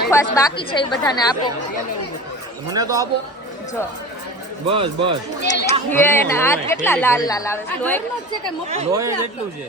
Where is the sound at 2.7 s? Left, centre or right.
Centre.